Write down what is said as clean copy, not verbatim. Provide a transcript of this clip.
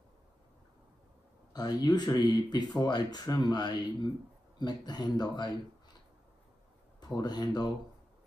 Usually before I trim, I make the handle, I pull the handle.